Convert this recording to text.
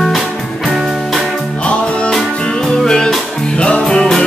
All the tourists come.